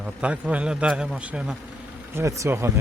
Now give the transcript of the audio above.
Отак виглядає машина. Вже цього не